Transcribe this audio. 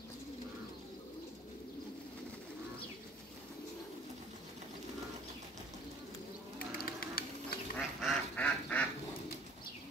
(no speech)